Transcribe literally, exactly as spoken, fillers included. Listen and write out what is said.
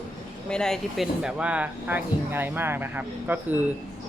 ไม่ได้ที่เป็นแบบว่าอ้างอิงอะไรมากนะครับ ก็คือ